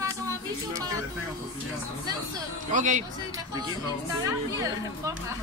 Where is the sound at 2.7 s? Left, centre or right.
Right.